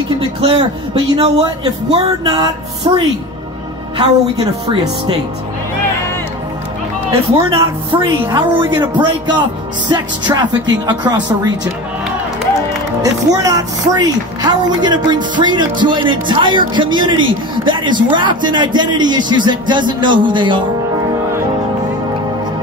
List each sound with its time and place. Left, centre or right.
0.4 s speech: centre
7.3 s a woman's voice: centre
13.0 s a woman's voice: centre